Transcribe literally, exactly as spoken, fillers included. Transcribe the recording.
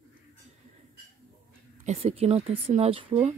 Essa aqui não tem sinal de flor.